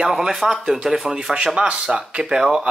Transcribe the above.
Vediamo com'è fatto, è un telefono di fascia bassa che però ha